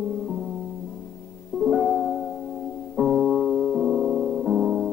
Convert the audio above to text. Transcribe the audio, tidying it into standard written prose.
(no speech)